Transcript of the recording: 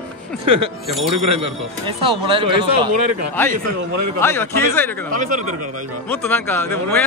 やっぱ俺ぐらいになると餌をもらえるかどうか。餌をもらえるか、愛餌をもらえるか。愛は経済力だ。試されてるからな今。もっとなんかでももや。